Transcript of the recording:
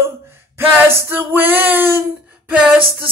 Past the wind, past the